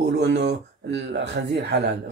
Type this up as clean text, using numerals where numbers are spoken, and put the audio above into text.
بيقولوا انه الخنزير حلال.